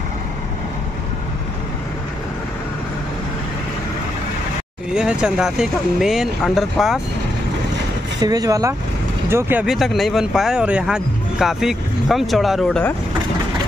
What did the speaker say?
तो ये है चंधासी का main underpass sewage वाला, जो कि अभी तक नहीं बन पाया और यहाँ काफ़ी कम चौड़ा रोड है।